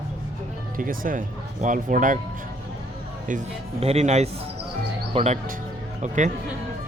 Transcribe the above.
ঠিক আছে? All product is very nice product, okay.